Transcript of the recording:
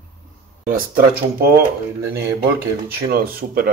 Allora, straccio un po' l'enable che è vicino al super.